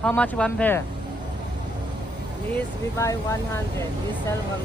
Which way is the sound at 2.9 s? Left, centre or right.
Centre.